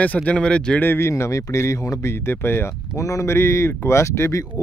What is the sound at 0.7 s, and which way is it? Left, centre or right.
Speech, left.